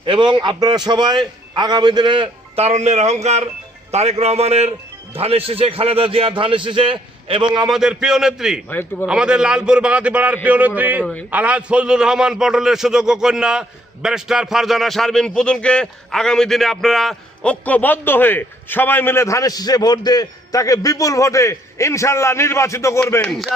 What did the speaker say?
এবং আপনারা সবাই আগামী দিনে তারুণ্যের অহংকার তারেক রহমানের ধানের শীষে, খালেদা জিয়ার ধানের শীষে এবং আমাদের প্রিয় নেত্রী, আমাদের লালপুর বাগাতিপাড়ার প্রিয় নেত্রী আলহাজ ফজলুর রহমান পটলের সুযোগ্য কন্যা ব্যারিস্টার ফারজানা শারমিন পুতুলকে আগামী দিনে আপনারা ঐক্যবদ্ধ হয়ে সবাই মিলে ধানের শীষে ভোট দিয়ে তাকে বিপুল ভোটে ইনশাল্লাহ নির্বাচিত করবেন।